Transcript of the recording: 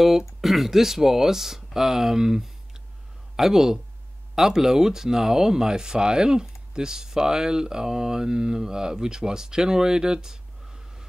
So this was, I will upload now my file, this file on which was generated.